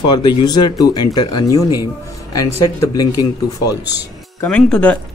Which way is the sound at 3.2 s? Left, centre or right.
Left.